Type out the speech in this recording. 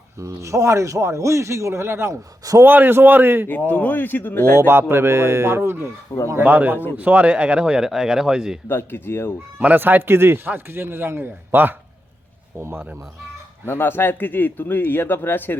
Sohari, sohari. Ui, sigule fele dangor. Sohari, sohari. Ittun ui sidun. O bap re be. Baro nei. Bare. Sohari egare hoi, egare hoi ji? 10 kg au. Mane 60 kg? 60 kg ne jange. Bah. O mare ma. Na, na, 60 kg, ittun iyan do prai 4